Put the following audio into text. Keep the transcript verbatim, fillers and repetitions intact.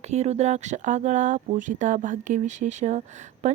रुद्राक्ष आगळा पूजिता भाग्यविशेष.